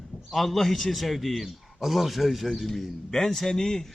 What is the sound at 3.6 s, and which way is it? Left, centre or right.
Speech, centre.